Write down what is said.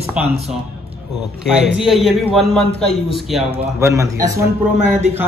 500। Okay. 5G है, ये भी 1 मंथ का यूज किया हुआ। 1 month. S1 Pro मैं दिखा।